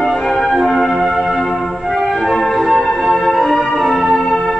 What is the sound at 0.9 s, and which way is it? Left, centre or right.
Music, centre.